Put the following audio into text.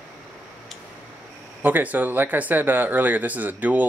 Okay, so like I said earlier, this is a dual